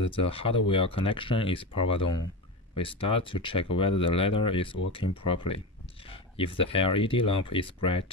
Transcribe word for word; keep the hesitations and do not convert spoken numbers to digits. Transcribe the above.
The hardware connection is powered on. We start to check whether the LiDAR is working properly. If the L E D lamp is bright,